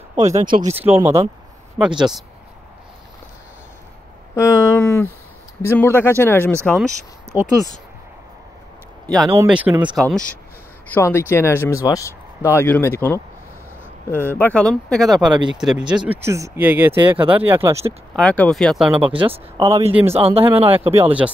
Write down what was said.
O yüzden çok riskli olmadan bakacağız. Bizim burada kaç enerjimiz kalmış? 30. Yani 15 günümüz kalmış. Şu anda 2 enerjimiz var. Daha yürümedik onu. Bakalım ne kadar para biriktirebileceğiz. 300 YGT'ye kadar yaklaştık. Ayakkabı fiyatlarına bakacağız. Alabildiğimiz anda hemen ayakkabıyı alacağız.